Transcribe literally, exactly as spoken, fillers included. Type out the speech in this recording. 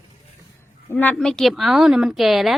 นัดไม่เก็บเอาเนี่ยมันแก่แล้ว